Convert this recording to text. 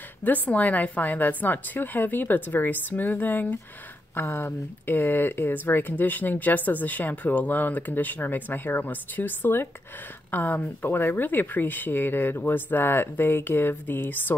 This line, I find that it's not too heavy, but it's very smoothing. It is very conditioning, just as the shampoo alone. The conditioner makes my hair almost too slick. But what I really appreciated was that they give the